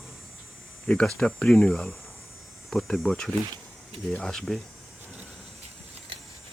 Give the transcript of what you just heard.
এই গাছটা প্রিনিউয়াল, প্রত্যেক বছরই এ আসবে।